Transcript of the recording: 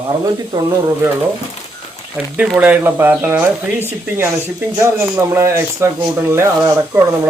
690 രൂപയുള്ളൂ. അടിപൊളിയായിട്ടുള്ള പാറ്റേൺ ആണ്. ഫ്രീ ഷിപ്പിംഗ് ആണ്. ഷിപ്പിംഗ് ചാർജ് ഒന്നും നമ്മൾ എക്സ്ട്രാ കൂട്ടണില്ല. അതടക്കമാണ് നമ്മൾ.